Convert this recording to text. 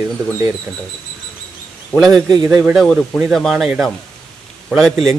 இருந்து கொண்டே இருக்கின்றது. உலகுக்கு இதைவிட ஒரு புனிதமான இடம் உலகத்தில்.